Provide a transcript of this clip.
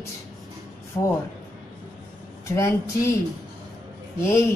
4 28.